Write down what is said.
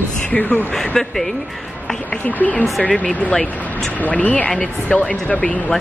Into the thing. I think we inserted maybe like 20 and it still ended up being less.